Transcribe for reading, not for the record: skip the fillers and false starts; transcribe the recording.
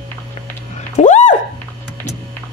Woo!